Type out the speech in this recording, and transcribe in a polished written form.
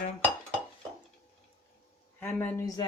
Hemen üzerine.